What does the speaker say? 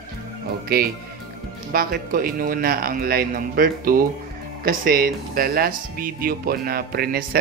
Okay. Bakit ko inuna ang line number 2? Kasi the last video po na present